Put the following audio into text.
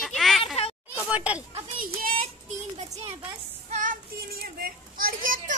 बोतल। अबे ये 3 बचे हैं बस। हाँ 3 ही हैं। और ये तो।